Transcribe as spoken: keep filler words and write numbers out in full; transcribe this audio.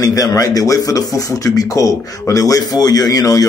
Them, right? They wait for the fufu to be cold, or they wait for your, you know, your